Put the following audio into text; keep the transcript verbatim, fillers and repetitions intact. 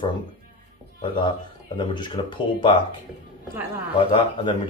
Front, like that, and then we're just going to pull back Like that. Like that, and then we